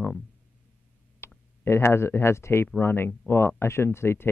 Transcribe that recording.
It has tape running. Well, I shouldn't say tape.